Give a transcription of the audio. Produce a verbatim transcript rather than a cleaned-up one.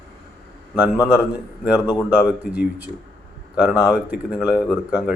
നന്മ നിറഞ്ഞ് നേർന്നുകൊണ്ട് ആ വ്യക്തി ജീവിച്ചു. കാരണം ആ വ്യക്തിക്ക് നിങ്ങളെ വെറുക്കാൻ കഴിയും.